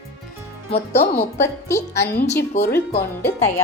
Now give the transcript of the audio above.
மொத்தம் 35 பொருள் கொண்டு தயார்.